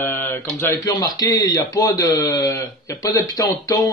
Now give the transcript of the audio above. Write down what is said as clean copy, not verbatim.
Comme vous avez pu remarquer, il n'y a pas de piton de ton.